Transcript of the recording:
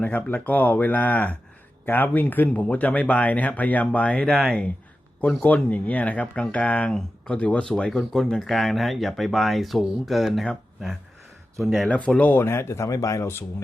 นะครับ แล้วก็เวลากราฟวิ่งขึ้นผมก็จะไม่ buy นะครับพยายาม buy ให้ได้ ก้นๆอย่างเงี้ยนะครับ กลางๆก็ถือว่าสวยก้นๆกลางๆนะฮะอย่าไป buy สูงเกินนะครับนะ ส่วนใหญ่แล้ว follow นะฮะจะทำให้ buy เราสูง